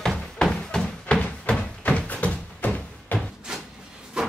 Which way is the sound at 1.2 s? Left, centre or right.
Left.